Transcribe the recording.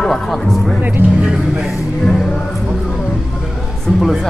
I can't explain. No, did you? Simple as that.